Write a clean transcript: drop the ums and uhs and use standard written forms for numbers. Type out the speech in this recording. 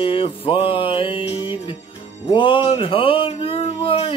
Find 100 ways.